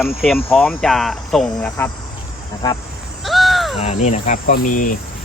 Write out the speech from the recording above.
เตรียมพร้อมจะส่งแล้วครับ นะครับ นี่นะครับก็มี